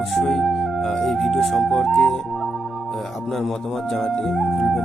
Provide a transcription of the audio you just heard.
অবশ্যই এই ভিডিও সম্পর্কে আপনার মতামত জানাতে ভুলবেন।